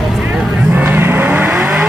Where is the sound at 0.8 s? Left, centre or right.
Right.